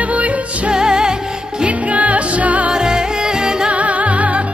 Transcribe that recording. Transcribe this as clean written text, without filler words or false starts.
Devojče, kitka šarena.